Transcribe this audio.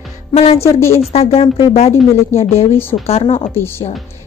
Melansir di Instagram pribadi miliknya Dewi Soekarno Official.